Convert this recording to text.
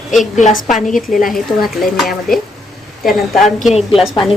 एक ग्लास पाणी घेतलेला आहे, तो घातला आहे मी यामध्ये. त्यानंतर आणखीन एक ग्लास पाणी.